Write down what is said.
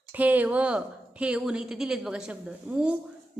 ठेव, ठेवून. इथे दिलेत बघा शब्द. उ.